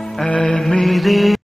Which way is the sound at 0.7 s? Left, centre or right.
Centre.